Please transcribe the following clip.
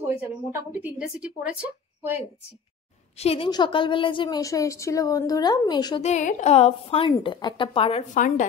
হয়ে যাবে মোটামুটি, 3টে সিটি পড়েছে, হয়ে গেছে। সেদিন সকালবেলা যে মেশো এসেছিল বন্ধুরা, মেশোদের ফান্ড, একটা পাড়ার ফান্ড।